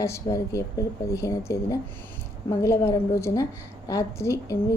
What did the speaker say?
రాశి వారికి ఏప్రిల్ 15వ తేదీన మంగళవారం రోజున రాత్రి 8.